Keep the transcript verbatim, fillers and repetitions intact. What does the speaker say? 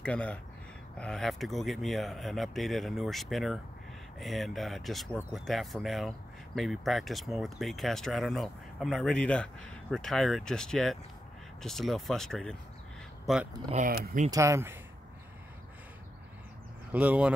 Gonna uh, have to go get me a, an updated, a newer spinner, and uh, just work with that for now. Maybe practice more with the baitcaster. I don't know. I'm not ready to retire it just yet. Just a little frustrated. But uh, meantime, a little one.